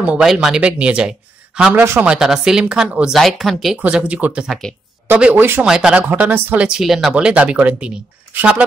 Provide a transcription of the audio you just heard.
Mobile, money bag নিয়ে যায়। হামলার সময় তারা সেলিম খান ও জায়েদ খানকে খোঁজাখুঁজি করতে থাকে। তবে ওই সময় তারা ঘটনাস্থলে ছিলেন না বলে দাবি করেন তিনি। শাপলা।